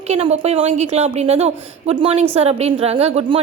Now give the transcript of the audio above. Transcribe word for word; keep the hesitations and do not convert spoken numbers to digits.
Okay, நம்ம போய் வாங்கிக்கலாம் அப்படின்னதும் good morning sir அப்படின்றாங்க. Good morning.